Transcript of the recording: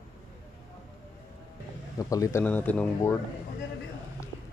Napalitan na natin ng board.